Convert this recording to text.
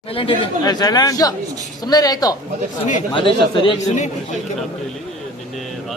ಸುಮ್ಮನೆ ಆಯ್ತು. ಮಾದೇಶ ಸರಿಯಾಗಿ. ವ್ಯಾಪ್ತಿಯಲ್ಲಿ ನಿನ್ನೆ.